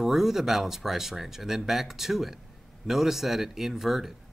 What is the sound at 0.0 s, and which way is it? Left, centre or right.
Speech, centre.